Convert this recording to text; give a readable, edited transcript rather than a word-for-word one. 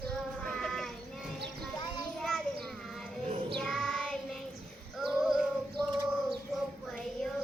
સોહાય નહીં, મીરાબેન હારે જાય નહીં. ઓ પો પોપૈયો.